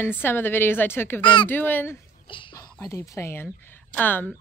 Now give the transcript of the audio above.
And some of the videos I took of them doing, are they playing?